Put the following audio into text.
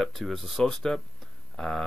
Step 2 is a slow step.